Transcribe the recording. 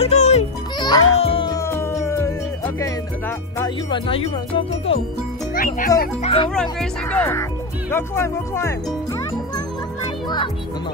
Going. Oh, okay, now you run. Now you run. Go, go, go. Go, go, run, Grayson, go. Go climb, go climb. No.